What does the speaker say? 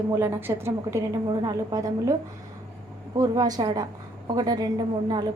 మూల నక్షత్రం 1, 2, 3, 4 పాదములు, పూర్వాషాఢ 1, 2, 3, 4.